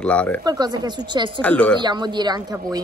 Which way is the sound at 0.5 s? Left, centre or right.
Centre.